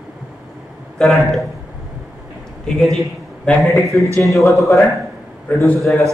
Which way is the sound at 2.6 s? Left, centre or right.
Centre.